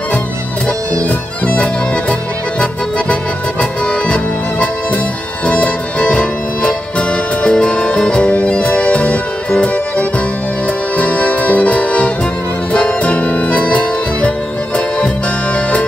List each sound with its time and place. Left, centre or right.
1.0 s music: left
3.8 s music: centre
11.0 s accordion: left
12.7 s music: left